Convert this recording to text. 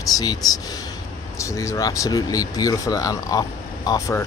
Seats. So these are absolutely beautiful and offer